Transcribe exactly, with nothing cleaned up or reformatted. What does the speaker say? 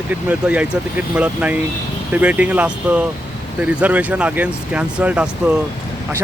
Ticket मिळतं, यायचं ticket मिळत नाही, ते वेटिंगला असतं, ते reservation against cancelled असतं. अशा.